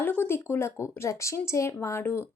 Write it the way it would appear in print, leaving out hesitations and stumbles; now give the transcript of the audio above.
నాలుగు దిక్కులకు రక్షించేవాడు.